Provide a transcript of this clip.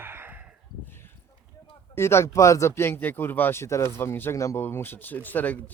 I tak bardzo pięknie, kurwa, się teraz z wami żegnam, bo muszę czterech.